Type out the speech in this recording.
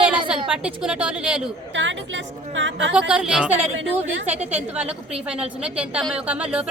అసలు పట్టించుకునేటోళ్ళు లేరు. ఒక్కొక్కరు లేస్తలేరు. 2 వీక్స్ అయితే 10th వాళ్ళకు ప్రీ ఫైనల్స్ ఉన్నాయి. 10th అమ్మాయి ఒక అమ్మాయి లోపల.